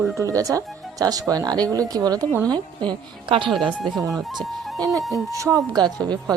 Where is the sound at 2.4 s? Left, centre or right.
Right.